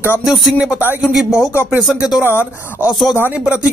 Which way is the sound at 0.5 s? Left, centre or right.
Centre.